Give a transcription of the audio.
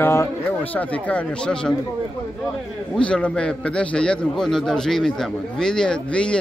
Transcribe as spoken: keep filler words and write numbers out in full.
Evo sad ti kažem šta sam, uzelo me pedeset jednu godinu da živim tamo.